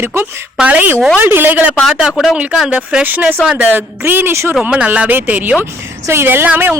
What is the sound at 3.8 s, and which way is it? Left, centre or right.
Speech, right.